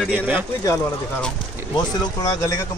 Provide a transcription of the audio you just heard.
आपको जाल वाला दिखा रहा हूँ। बहुत से लोग थोड़ा गले का।